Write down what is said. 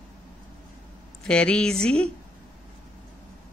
Very easy.